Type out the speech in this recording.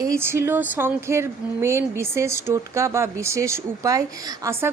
এই ছিল শঙ্খের মেন বিশেষ টোটকা বা বিশেষ উপায়। আশা।